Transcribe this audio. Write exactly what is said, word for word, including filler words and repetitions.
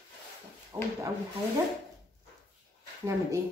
قلت أول حاجة نعمل إيه؟